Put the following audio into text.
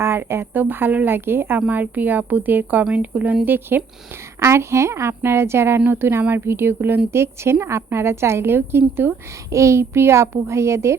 আর এত ভালো লাগে আমার প্রিয় আপুদের কমেন্টগুলো দেখে। আর হ্যাঁ, আপনারা যারা নতুন আমার ভিডিওগুলো দেখছেন, আপনারা চাইলেও কিন্তু এই প্রিয় আপু ভাইয়াদের